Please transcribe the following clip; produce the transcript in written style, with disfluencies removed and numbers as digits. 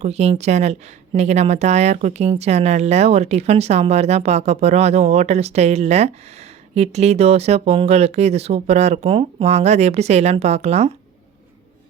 Cooking channel. இன்றைக்கி நம்ம தாயார் குக்கிங் சேனலில் ஒரு டிஃபன் சாம்பார் தான் பார்க்க போகிறோம். அதுவும் ஹோட்டல் ஸ்டைலில் இட்லி, தோசை, பொங்கலுக்கு இது சூப்பராக இருக்கும். வாங்க அது எப்படி செய்யலான்னு பார்க்கலாம்.